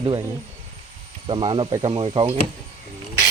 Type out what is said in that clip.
ด้วยนะ ประมาณว่าไปขโมยเขาไง